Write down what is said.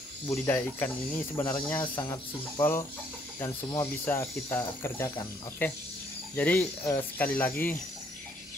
Budidaya ikan ini sebenarnya sangat simpel dan semua bisa kita kerjakan. Oke. Jadi sekali lagi.